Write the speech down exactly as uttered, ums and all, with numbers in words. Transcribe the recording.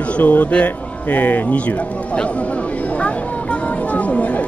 勝で、えー、にじゅう。